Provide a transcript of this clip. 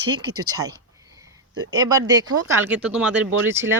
কিছু ছাই। তো এবার দেখো, কালকে তো তোমাদের বলেছিলাম।